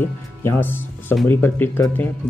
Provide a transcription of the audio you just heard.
यहाँ समरी पर क्लिक करते हैं।